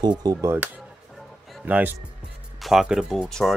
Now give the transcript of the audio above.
Cool buds. Nice pocketable charger.